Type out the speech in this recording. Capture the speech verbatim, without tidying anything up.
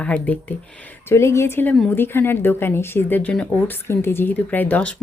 পাহাড় দেখতে। চলে গিয়েছিলাম মুদিখানার দোকানে সিজদার জন্য ওটস কিনতে, যেহেতু প্রায় দশ।